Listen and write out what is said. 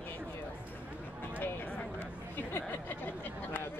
At you. Behave.